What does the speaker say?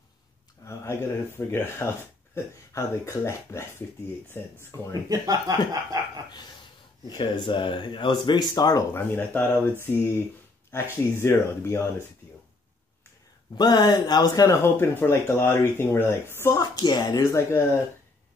I gotta figure out how they collect that 58 cents corn. Because I was very startled. I mean, I thought I would see actually zero, to be honest with you. But I was kind of hoping for like the lottery thing where like, fuck yeah, there's like a